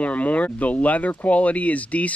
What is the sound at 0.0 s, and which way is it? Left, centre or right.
Speech, left.